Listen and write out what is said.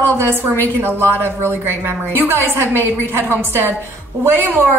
All of this, we're making a lot of really great memories. You guys have made Reidhead Homestead way more